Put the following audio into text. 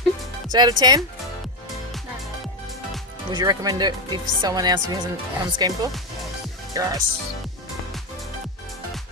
So out of 10? 9 out of 10. Would you recommend it if someone else who hasn't come skiing before? Yes.